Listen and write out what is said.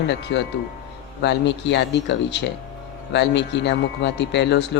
લખ્યું હતું. વાલ્મીકી આદિ કવિ છે. વાલ્મીકીના મુખમાંથી પહેલો શ્લોક.